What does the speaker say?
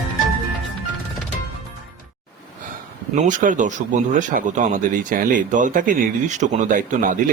নমস্কার দর্শক বন্ধুরা, স্বাগত আমাদের এই চ্যানেলে। দল তাকে নির্দিষ্ট কোনো দায়িত্ব না দিলে।